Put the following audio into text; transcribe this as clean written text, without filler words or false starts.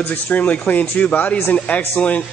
It's extremely clean too. Body's in excellent,